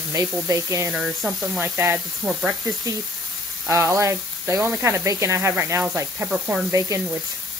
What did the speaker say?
Maple bacon or something like that. It's more breakfasty. The only kind of bacon I have right now is like peppercorn bacon, which